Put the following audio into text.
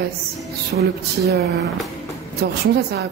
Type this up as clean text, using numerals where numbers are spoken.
Sur le petit torchon, ça sert à